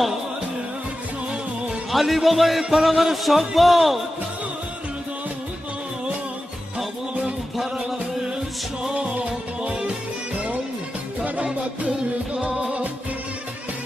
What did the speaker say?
Ali Baba'nın paraları çok bol. Ablamın paraları çok bol. Bol, kara bakır dol.